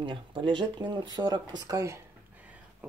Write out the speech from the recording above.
У меня полежит минут 40, пускай.